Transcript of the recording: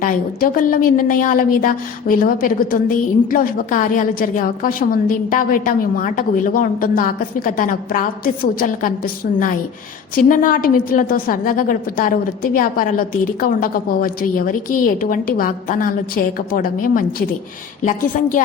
ఉద్యోగంలో మీ నిర్ణయాల మీద విలువ పెరుగుతుంది. ఇంట్లో శుభకార్యాలు జరిగే అవకాశం ఉంది. ఇంటా బయట మీ మాటకు విలువ ఉంటుంది. ఆకస్మిక ధన ప్రాప్తి సూచనలు కనిపిస్తున్నాయి. చిన్ననాటి మిత్రులతో సరదాగా గడుపుతారు. వృత్తి వ్యాపారాల్లో తీరిక ఉండకపోవచ్చు. ఎవరికీ ఎటువంటి వాగ్దానాలు చేయకపోవడమే మంచిది. లక్కీ సంఖ్య.